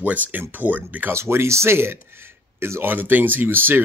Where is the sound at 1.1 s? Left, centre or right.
Right.